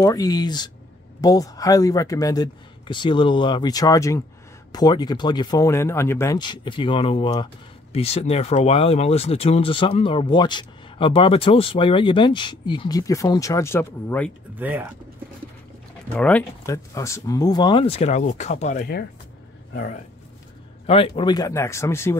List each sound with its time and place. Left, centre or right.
0.0 s speech: centre
14.6 s speech: centre
16.1 s speech: centre; by 20.0 s left
20.8 s a man's voice: left